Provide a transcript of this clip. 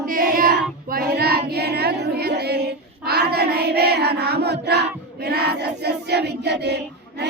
వైరాగ్యేన గృహ్యతే పార్థ నైవేహ నాముత్ర వినాశస్య విద్యతే.